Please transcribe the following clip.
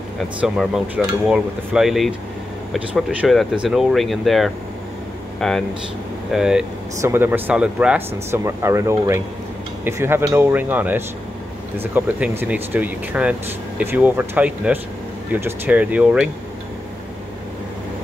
And some are mounted on the wall with the fly lead. I just want to show you that there's an O-ring in there, and some of them are solid brass and some are an O-ring. If you have an O-ring on it, there's a couple of things you need to do. You can't, if you over tighten it, you'll just tear the O-ring.